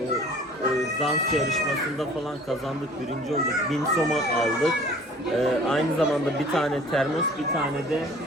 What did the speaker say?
Dans yarışmasında falan kazandık, birinci olduk. 1000 soma aldık. Aynı zamanda bir tane termos, bir tane de